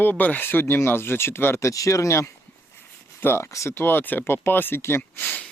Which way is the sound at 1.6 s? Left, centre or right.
Left.